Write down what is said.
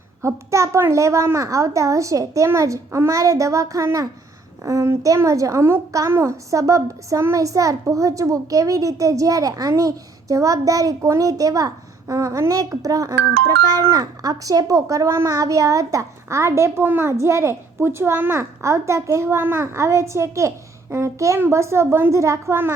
હપ્તા પણ લેવામાં આવતા હશે, તેમજ અમારે દવાખાના તેમજ અમુક કામો સબબ સમયસર પહોંચવું કેવી રીતે, જ્યારે આની જવાબદારી કોની, તેવા અનેક પ્રકારના આક્ષેપો કરવામાં આવ્યા હતા. આ ડેપોમાં જ્યારે પૂછવામાં આવતા કહેવામાં આવે છે કે કેમ બસો બંધ રાખવામાં.